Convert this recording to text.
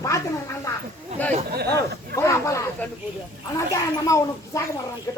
பார்த்தேன் நான் தான். போலாம் போலாம். ஆனா தான் அந்த அம்மா உனக்கு சேர்க்க மாட்டாங்க.